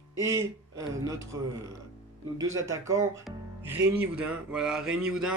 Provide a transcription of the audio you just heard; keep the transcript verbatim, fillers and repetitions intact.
Et euh, notre, euh, nos deux attaquants, Rémi Oudin. Voilà, Rémi Oudin.